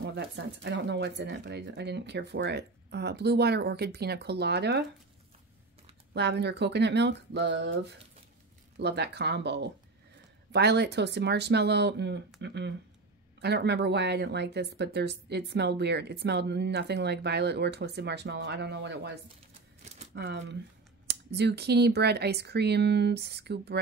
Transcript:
Love that scent. I don't know what's in it, but I didn't care for it. Blue Water Orchid Pina Colada. Lavender Coconut Milk. Love. Love that combo. Violet Toasted Marshmallow. I don't remember why I didn't like this, but it smelled weird. It smelled nothing like violet or toasted marshmallow. I don't know what it was. Zucchini bread ice cream, scoop.